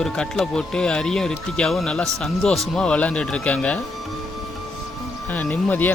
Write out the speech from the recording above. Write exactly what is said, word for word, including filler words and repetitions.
ஒரு கட்டில் போட்டு ஹரியும் ரித்திகாவும் நல்லா சந்தோஷமாக விளாண்டுட்டு இருக்காங்க. நிம்மதியாக.